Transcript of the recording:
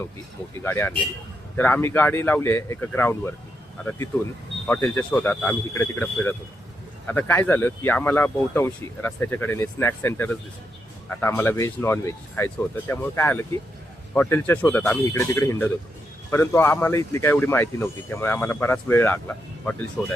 नव्हती मोठी गाडी आणलेली. तर आम्ही गाडी लावली आहे एका ग्राउंडवरती. आता तिथून हॉटेलच्या शोधात आम्ही इकडे तिकडे फिरत होतो. आता काय झालं की आम्हाला बहुतांशी रस्त्याच्या कडेने स्नॅक्स सेंटरच दिसले. आता आम्हाला veg non veg खायचं होतं, त्यामुळे काय आलं की हॉटेलच्या शोधात आम्ही इकडे तिकडे हिंडत होतो. परंतु आम्हाला इथली काय एवढी माहिती नव्हती, त्यामुळे आम्हाला बराच वेळ लागला हॉटेल शोधायला.